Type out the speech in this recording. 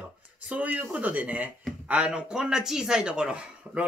そういうことでね、こんな小さいところ。